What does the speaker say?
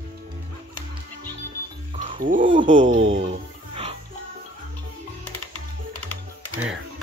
Cool. Here.